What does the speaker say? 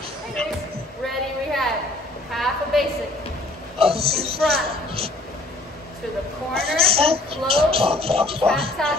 6. Ready, we have half a basic. In front, to the corner, close, tap, tap.